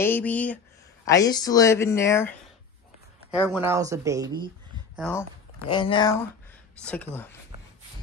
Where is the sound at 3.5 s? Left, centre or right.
Centre.